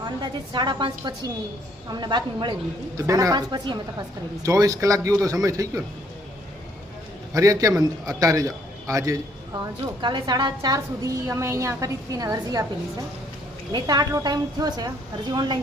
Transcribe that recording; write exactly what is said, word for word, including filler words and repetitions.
અંદાજે સાડા પાંચ પછીની અમને બાતમી મળેલી હતી. તો બેન, સાડા પાંચ પછી અમે તપાસ કરેલી છે. ચોવીસ કલાક જેવો તો સમય થઈ ગયો ને, ફરિયાદ કેમ અત્યારે જ, આજે જ? અ, જો કાલે સાડા ચાર સુધી અમે અહીંયા કરી હતી ને અરજી આપેલી છે. લેતા આટલો ટાઈમ થયો છે. અરજી ઓનલાઈન.